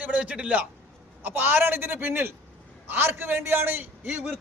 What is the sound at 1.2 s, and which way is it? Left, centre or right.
A man's voice, right.